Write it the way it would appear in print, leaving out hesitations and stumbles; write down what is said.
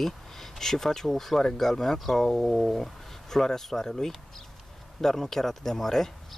Și face o floare galbenă ca o floare a soarelui, dar nu chiar atât de mare.